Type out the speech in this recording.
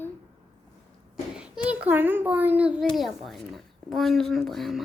Unicorn'un boynuzuyla boyama. Boynuzunu boyama.